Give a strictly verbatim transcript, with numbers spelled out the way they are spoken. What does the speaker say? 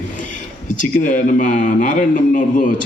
ಚಿಕ್ಕ ನಮ್ಮ ನಾರಾಯಣಮ್ಮನವ್ರದ್ದು.